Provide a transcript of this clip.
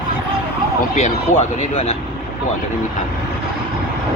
ผมเปลี่ยนขั้วตัวนี้ด้วยนะขั้วตัวนี้มันหัก